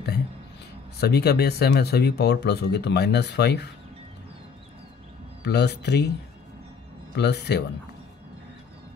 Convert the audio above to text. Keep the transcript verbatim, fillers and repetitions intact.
हैं सभी का बेस सेम है सभी पावर प्लस हो गई तो minus five plus three plus seven।